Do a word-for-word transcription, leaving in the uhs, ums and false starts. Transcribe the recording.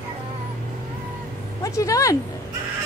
What you doing?